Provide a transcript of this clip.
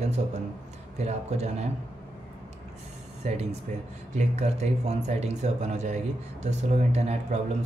Open. फिर आपको जाना है सेटिंग्स पे, क्लिक करते ही phone settings open हो जाएगी। तो slow internet problem.